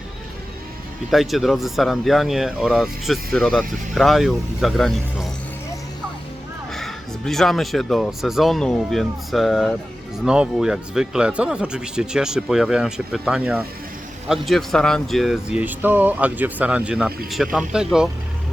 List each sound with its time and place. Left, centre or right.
1.1 s speech: centre
6.7 s speech: centre